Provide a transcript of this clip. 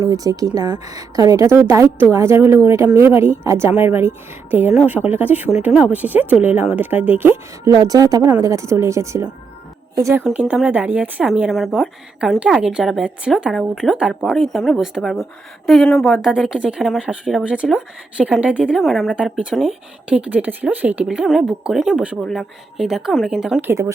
হয়েছে কি না, কারণ এটা তো দায়িত্ব, হাজার হলেও ওর এটা মেয়ে বাড়ি আর জামাইয়ের বাড়ি। তো এই জন্য সকলের কাছে শুনে টুনে অবশেষে চলে এলো আমাদের কাছে, দেখে লজ্জায় তারপর আমাদের কাছে চলে এসেছিলো। এই যে এখন কিন্তু আমরা দাঁড়িয়ে আছি আমি আর আমার বর, কারণ কি আগের যারা ব্যাচ ছিল তারা উঠলো, তারপর কিন্তু আমরা বসতে পারবো। তো এই জন্য বরদাদেরকে যেখানে আমার শাশুড়িরা বসেছিল সেখানটায় দিয়ে দিলাম, আর আমরা তার পিছনে ঠিক যেটা ছিল সেই টেবিলটা আমরা বুক করে নিয়ে বসে পড়লাম। এই দেখো আমরা কিন্তু এখন খেতে বসে।